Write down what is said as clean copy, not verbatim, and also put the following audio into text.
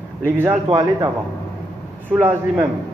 Li bizin al twalet avan. Soulaz limem.